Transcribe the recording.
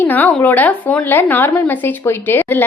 உங்களோட ஃபோனில் normal message போயிட்டு அதில்